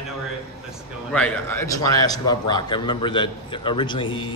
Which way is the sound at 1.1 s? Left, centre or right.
Centre.